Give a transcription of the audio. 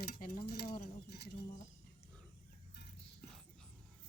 தென்னம்பிள்ளை ஓரளவு பிடிச்சிரும் போல.